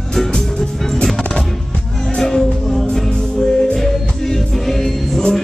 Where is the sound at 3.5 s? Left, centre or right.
Centre.